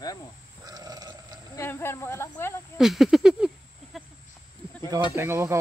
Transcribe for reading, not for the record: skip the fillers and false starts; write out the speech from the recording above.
Enfermo. Me enfermo de las muelas. ¿Y cómo tengo vos?